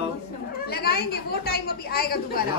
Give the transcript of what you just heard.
लगाएंगे, वो टाइम अभी आएगा दोबारा।